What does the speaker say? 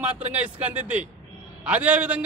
మాత్రంగా ఇసుక అందిద్ది. అదేవిధంగా.